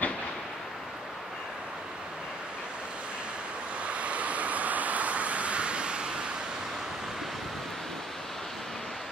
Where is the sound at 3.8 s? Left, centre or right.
Right.